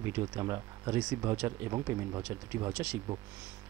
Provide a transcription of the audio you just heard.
ভিডিওতে আমরা receive voucher এবং পেমেন্ট ভাউচার দুটি ভাউচার শিখব।